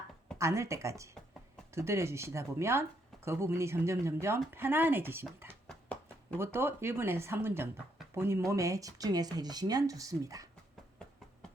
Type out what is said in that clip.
않을 때까지 두드려 주시다 보면 그 부분이 점점 점점 편안해지십니다. 이것도 1분에서 3분 정도 본인 몸에 집중해서 해주시면 좋습니다.